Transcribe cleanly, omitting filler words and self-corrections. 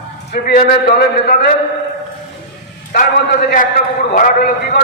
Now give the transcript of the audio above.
CPM এর দলের নেতাদের। তার মধ্যে থেকে একটা পুকুর ভরাট হলো কি করে?